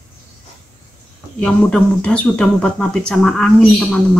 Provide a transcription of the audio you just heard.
Yang muda-muda sudah mubat-mabit sama angin teman-teman.